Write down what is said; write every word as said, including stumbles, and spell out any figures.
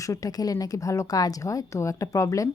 ওষুধটা খেলে নাকি ভালো কাজ হয়। তো একটা প্রবলেম।